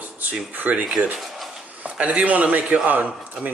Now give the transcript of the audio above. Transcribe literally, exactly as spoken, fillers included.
Seem pretty good. And if you want to make your own, I mean,